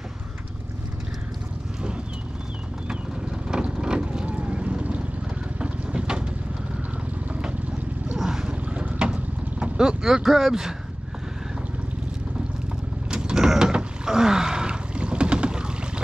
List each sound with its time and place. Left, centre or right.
2.9 s vehicle: centre
8.2 s vehicle: centre
8.5 s vehicle: right; by 10.7 s centre
13.1 s mechanisms: centre